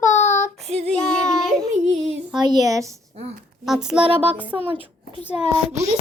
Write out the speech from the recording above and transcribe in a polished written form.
Bak. Sizi yiyebilir miyiz? Hayır. Atlara baksana, çok güzel.